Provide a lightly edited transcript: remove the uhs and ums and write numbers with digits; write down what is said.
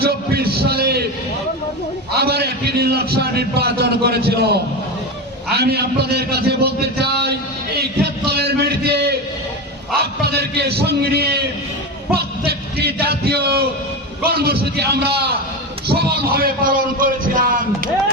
24 সালে আবার একটি নীলনকশা নির্বাচন করেছিল। আমি আপনাদের কাছে বলতে চাই, এই ক্ষেতলালের মেরিতে আপনাদেরকে সঙ্গে নিয়ে প্রত্যেকটি জাতীয় কর্মসূচি আমরা সফলভাবে পালন করেছিলাম।